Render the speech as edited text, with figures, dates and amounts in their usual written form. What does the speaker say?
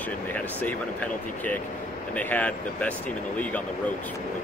They had a save on a penalty kick, and they had the best team in the league on the ropes for more